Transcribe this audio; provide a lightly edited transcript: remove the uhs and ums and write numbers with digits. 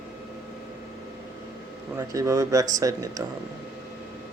আপনাকে এইভাবে back side নিতে হবে।